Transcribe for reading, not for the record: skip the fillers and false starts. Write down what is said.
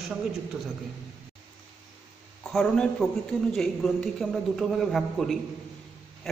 সঙ্গে যুক্ত থাকে। ক্ষরণের প্রকৃতি অনুযায়ী গ্রন্থিকে আমরা দুটো ভাগে ভাগ করি।